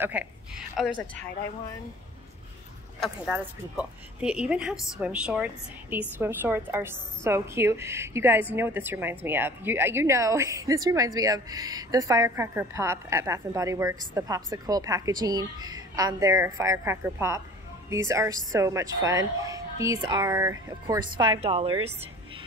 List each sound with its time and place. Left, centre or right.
0.0 s a woman's voice: centre
3.0 s a woman's voice: centre; by 21.8 s right